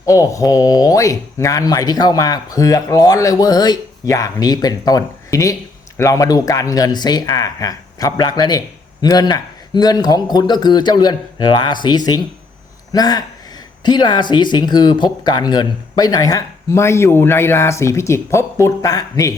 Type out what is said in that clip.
โอ้โห งานใหม่ที่เข้ามาเผือกร้อนเลยเว้ยเฮ้ยอย่างนี้เป็นต้น ทีนี้เรามาดูการเงินซิฮะทับลักแล้วนี่เงินน่ะเงินของคุณก็คือเจ้าเรือนราศีสิงห์ นะฮะ ที่ราศีสิงห์คือพบการเงินไปไหนฮะมาอยู่ในราศีพิจิกพบปุตตะนี่